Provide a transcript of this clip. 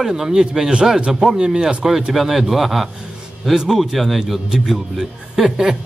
Но мне тебя не жаль, запомни меня, скоро тебя найду. Ага. СБУ тебя найдет, дебил, блядь.